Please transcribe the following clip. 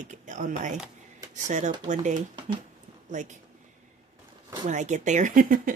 on my setup one day, like when I get there.